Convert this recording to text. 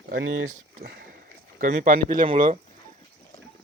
आणि कमी पाणी पिल्यामुळं.